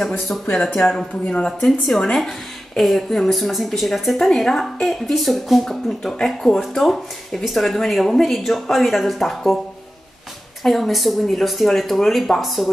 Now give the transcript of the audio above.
Questo qui ad attirare un pochino l'attenzione, e quindi ho messo una semplice calzetta nera e visto che comunque appunto è corto e visto che è domenica pomeriggio ho evitato il tacco e ho messo quindi lo stivaletto quello lì basso.